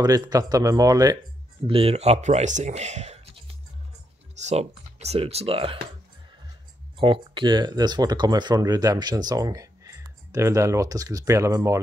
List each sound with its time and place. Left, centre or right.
0.0 s speech: centre
4.5 s speech: right
7.0 s speech: centre